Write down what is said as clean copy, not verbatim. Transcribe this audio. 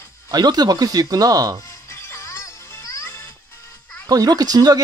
아, 이렇게도 바뀔 수 있구나. 그럼 이렇게 진작에.